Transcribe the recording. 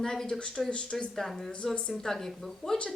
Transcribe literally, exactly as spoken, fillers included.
Навіть якщо щось йде не зовсім так, як ви хочете.